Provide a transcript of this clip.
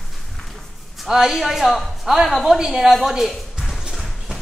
あ、いいよいいよ。青山ボディ狙い、ボディ。